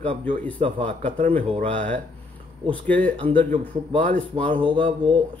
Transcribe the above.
Cup जो इस दफ़ा कतर में हो रहा है, उसके अंदर जो फुटबॉल इस्तेमाल होगा वो।